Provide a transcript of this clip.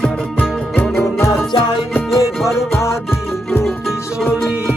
মোহন না চাই এ ঘর বাঁধিব কিশোরী।